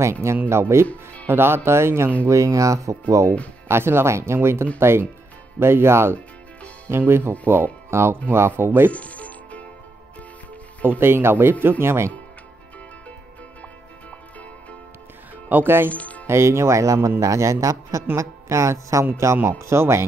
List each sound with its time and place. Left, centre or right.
0.0 s speech: right
0.8 s music: left
1.3 s speech: right
2.2 s speech: right
3.6 s speech: right
8.9 s music: left
10.8 s speech: right
15.4 s speech: right
15.9 s music: left
16.3 s speech: right
18.1 s speech: right
19.6 s speech: right